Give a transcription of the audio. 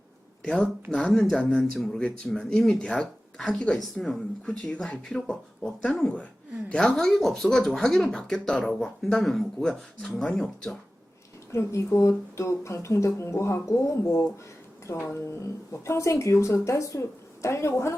대학 나왔는지 안 나왔는지 모르겠지만 이미 대학 학위가 있으면 굳이 이거 할 필요가 없다는 거예요. 대학 학위가 없어가지고 학위를 받겠다라고 한다면 뭐 그거야 상관이 없죠. 그럼 이것도 방통대 공부하고 뭐 그런 뭐 평생 교육서 따려고 하는.